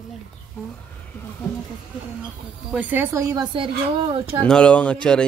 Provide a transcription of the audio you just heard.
Pues eso iba a hacer yo, echar. No lo van a echar ahí.